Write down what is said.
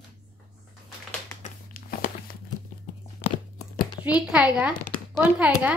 Treat खाएगा? कौन खाएगा?